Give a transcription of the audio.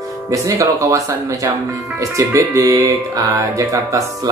Biasanya kalau kawasan macam SCBD, Jakarta.